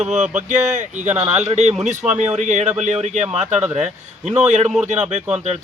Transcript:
ಬಗ್ಗೆ ಈಗ ನಾನು ಆಲ್ರೆಡಿ ಮುನಿಸ್ವಾಮಿ ಅವರಿಗೆ, AW ಅವರಿಗೆ ಮಾತಾಡಿದ್ರೆ ಇನ್ನೂ 2-3 ದಿನ ಬೇಕು ಅಂತ ಹೇಳ್ತಾರೆ.